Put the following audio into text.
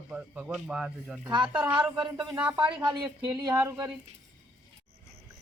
ભગવાન મહાન છે જોન. ખાતર હારું કરીને તમે ના પાડી, ખાલી એક થેલી હારું કરી.